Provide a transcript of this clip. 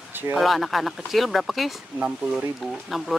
Kalau anak-anak kecil berapa, Kis? 60.000. 60.